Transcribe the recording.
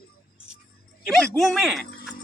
இப்படி கூமே.